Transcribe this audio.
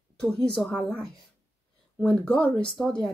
to his or her life. When God restored their